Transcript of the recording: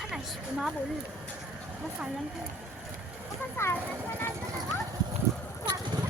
খান আসবে, মা বললো। আমার সালমান খান, আমার সালমান খান আসবে না গো? সালমান।